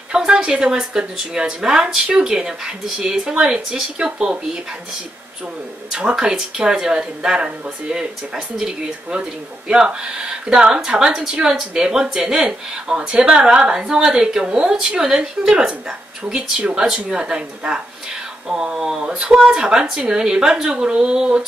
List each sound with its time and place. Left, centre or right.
0.1 s speech: centre
5.9 s speech: centre
16.8 s speech: centre